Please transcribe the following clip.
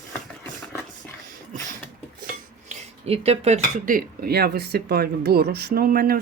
І тепер сюди я висипаю борошно, у мене.